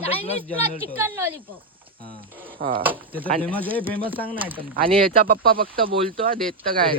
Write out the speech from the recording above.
Chinese plus chicken lollipop. हा. त्याचं famous आहे, फेमस सांग ना आयटम. आणि ह्याचा पप्पा फक्त बोलतो हा, देत तर काय.